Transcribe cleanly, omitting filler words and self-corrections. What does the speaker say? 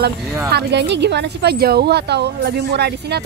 Iya. Harganya gimana sih Pak? Jauh atau lebih murah di sini atau